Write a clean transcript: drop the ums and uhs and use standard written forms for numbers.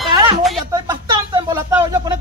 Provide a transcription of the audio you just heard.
Carajo, ya estoy bastante embolatado yo con